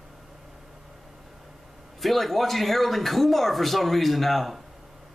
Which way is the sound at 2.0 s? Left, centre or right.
Centre.